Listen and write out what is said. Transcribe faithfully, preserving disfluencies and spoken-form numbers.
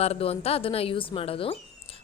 ಅಂತ ಅದನ್ನು ಯೂಸ್ ಮಾಡೋದು.